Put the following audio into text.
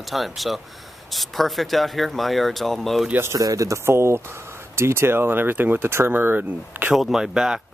Time. So it's perfect out here. My yard's all mowed. Yesterday I did the full detail and everything with the trimmer and killed my back.